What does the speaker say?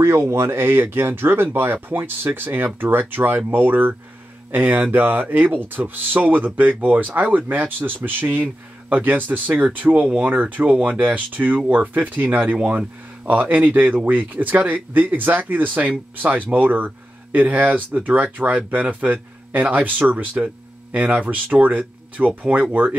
301A, again, driven by a 0.6 amp direct drive motor and able to sew with the big boys. I would match this machine against a Singer 201 or 201-2 or 1591 any day of the week. It's got exactly the same size motor. It has the direct drive benefit, and I've serviced it and I've restored it to a point where